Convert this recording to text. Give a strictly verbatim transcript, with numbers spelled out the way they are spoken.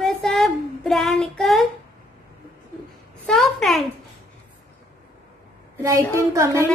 Professor Branickel. So friends, Write in comment.